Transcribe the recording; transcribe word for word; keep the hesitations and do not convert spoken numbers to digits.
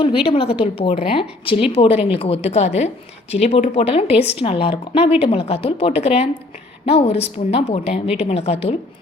வீட்டு மிளகாத்தூள் போடுறேன். சில்லி பவுடர் எங்களுக்கு ஒத்துக்காது. சில்லி பவுடர் போட்டாலும் டேஸ்ட் நல்லாயிருக்கும். நான் வீட்டு மிளகாத்தூள் போட்டுக்கிறேன். நான் ஒரு ஸ்பூன் தான் போட்டேன் வீட்டு மிளகாத்தூள்.